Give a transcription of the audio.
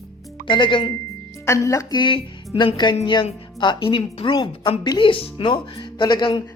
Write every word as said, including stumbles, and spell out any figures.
Talagang ang laki ng kanyang uh, in-improve. Ang bilis, no? Talagang.